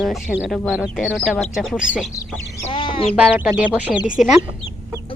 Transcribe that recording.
10, 11, 12, 13টা বাচ্চা ফুটছে। আমি 12টা দিয়ে বসিয়ে দিছিলাম।